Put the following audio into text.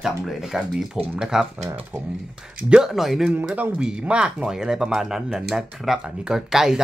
จำเลยในการหวีผมนะครับผมเยอะหน่อยนึงมันก็ต้องหวีมากหน่อยอะไรประมาณนั้นนะครับอันนี้ก็ใกล้จะ